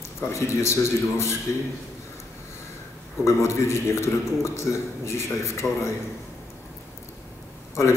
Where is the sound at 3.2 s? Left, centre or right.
Left.